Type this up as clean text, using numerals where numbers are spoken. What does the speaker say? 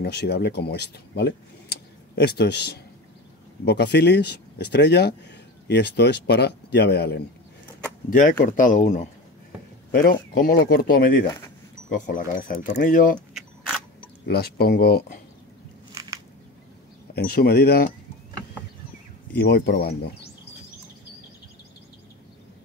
Inoxidable como esto, ¿vale? Esto es boca Phillips, estrella, y esto es para llave Allen. Ya he cortado uno, pero ¿cómo lo corto a medida? Cojo la cabeza del tornillo, las pongo en su medida y voy probando.